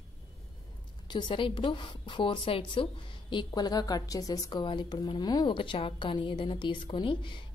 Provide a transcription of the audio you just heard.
చూసారా, ఇప్పుడు 4 సైడ్స్ ఈక్వల్గా కట్ చేసేసుకోవాలి. ఇప్పుడు మనము ఒక చాక్ కానీ ఏదైనా తీసుకొని